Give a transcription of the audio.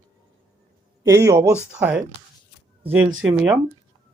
এই অবস্থায় জেলসিমিয়াম।